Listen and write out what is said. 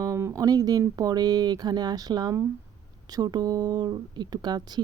অনেক দিন পরে এখানে আসলাম, ছোট একটু কাজ ছিল।